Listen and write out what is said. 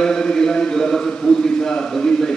गेला आणि गुलाबाचं फूल तिचा बघितलं.